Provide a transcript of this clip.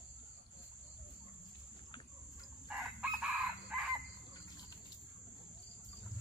(no speech)